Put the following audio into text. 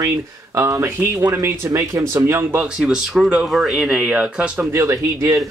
He wanted me to make him some Young Bucks. He was screwed over in a custom deal that he did.